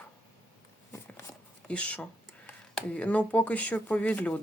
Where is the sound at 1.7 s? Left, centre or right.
Left.